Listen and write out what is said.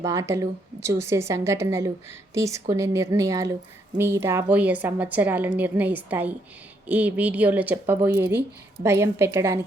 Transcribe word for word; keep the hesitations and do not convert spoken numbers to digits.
మాటలు, చూసే సంఘటనలు, తీసుకునే నిర్ణయాలు మీ రాబోయే సంవత్సరాలను నిర్ణయిస్తాయి. ఈ వీడియోలో చెప్పబోయేది భయం పెట్టడానికి.